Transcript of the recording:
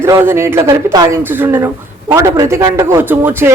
ప్రతిరోజు నీటిలో కలిపి తాగించుచుండెను. మూట ప్రతి గంటకు వచ్చు మూర్ఛ.